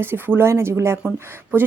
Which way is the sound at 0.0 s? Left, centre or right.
Right.